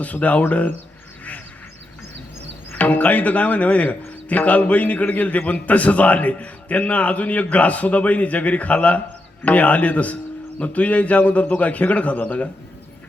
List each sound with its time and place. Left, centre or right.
0.0 s a man's voice: left
2.7 s a man's voice: left